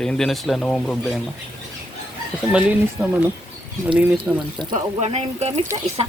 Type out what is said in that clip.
Hindi na sila namang problema. Kasi malinis naman, no? Malinis naman siya. Pauga na yung gamit sa isa.